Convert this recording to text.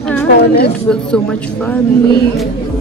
And it was so much fun.